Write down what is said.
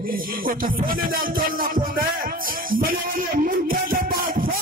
او تاں سونے نال تولݨا پوندا ہے۔ وݙے وݙے ملکاں دے بادشاہ